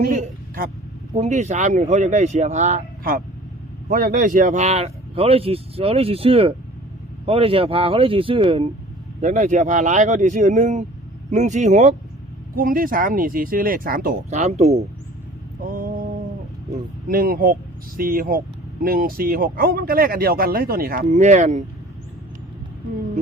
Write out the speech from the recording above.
ครับ กลุ่มที่สามนี่เขาอยากได้เสียผ้า ครับ เขาอยากได้เสียผ้าเขาเลยสิซื้อ เขาได้เสียผ้าเขาเลยสิซื้ออยากได้เสียผ้าหลายเขาสิซื้อ1146 กลุ่มที่สามนี่สิซื้อเลขสามตัว สามตัว โอ้ อืม 1646 146เอ้ามันก็เลขอันเดียวกันเลยตัวนี้ครับ แม่น